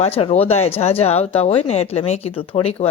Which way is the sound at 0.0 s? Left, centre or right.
Left.